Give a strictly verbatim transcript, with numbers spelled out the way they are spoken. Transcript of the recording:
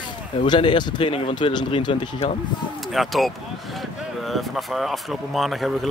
Hoe zijn de eerste trainingen van tweeduizend drieëntwintig gegaan? Ja, top. Vanaf afgelopen maandag hebben we